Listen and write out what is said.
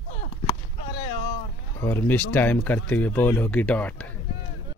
और miss time करते हुए बॉल होगी डॉट।